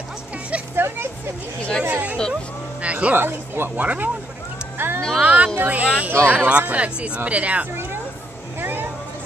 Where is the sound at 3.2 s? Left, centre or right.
Right.